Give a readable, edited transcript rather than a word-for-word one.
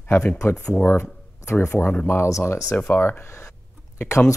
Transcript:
having put 300 or 400 miles on it so far. It comes